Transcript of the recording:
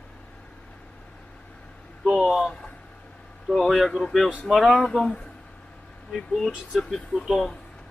До того, як робив смарагдом, і вийде під кутом.